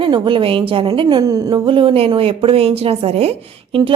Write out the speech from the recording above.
నువ్వులు వేయించానండి. నువ్వులు నేను ఎప్పుడు వేయించినా సరే ఇంట్లో